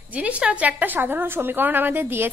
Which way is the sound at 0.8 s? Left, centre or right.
Right.